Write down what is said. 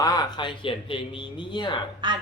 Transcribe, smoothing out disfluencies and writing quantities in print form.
ว่าใครเขียนเพลงนี้เนี่ย อ่ะ